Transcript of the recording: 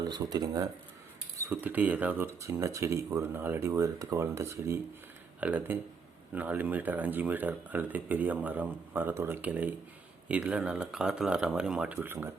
சுற்றிடுங்க. சுற்றிட்டு ஏதாவது ஒரு சின்ன செடி, ஒரு 4 அடி உயரத்துக்கு வளர்ந்த செடி அல்லது 4 மீட்டர் 5 மீட்டர் அல்லது பெரிய மரம், மரத்தோட கிளை, இதில் நல்லா காற்றுல ஆடுற மாதிரி மாட்டி விட்டுருங்க.